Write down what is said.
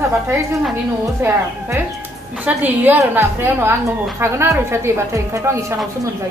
थाबाथाय जोंहानि न'आव जाया, ओमफ्राय बिस्रा देयो आरोना। ओमफ्राय उनाव आंनो हरखागोन आरो बिस्रा देबाथाय, ओंखायनोथ' आं इसानावसो मोनजायो।